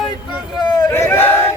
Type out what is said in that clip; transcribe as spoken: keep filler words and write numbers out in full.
Congress.